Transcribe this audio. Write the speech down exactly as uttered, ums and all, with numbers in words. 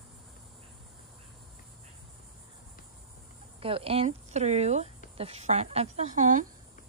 Go in through the front of the home.